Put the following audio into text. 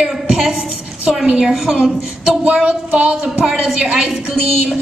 Of pests swarming your home. The world falls apart as your eyes gleam.